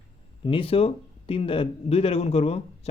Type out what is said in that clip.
নিচেও 3 2 দ্বারা গুণ করবো।